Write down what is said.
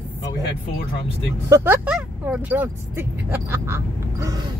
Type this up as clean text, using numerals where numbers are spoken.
But we had four drumsticks. Four drumstick.